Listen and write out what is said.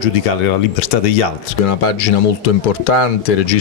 Giudicare la libertà degli altri. È una pagina molto importante,